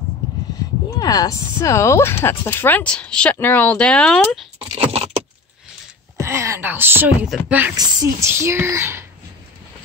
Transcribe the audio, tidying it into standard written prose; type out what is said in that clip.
Yeah, so that's the front, shutting her all down. And I'll show you the back seat here.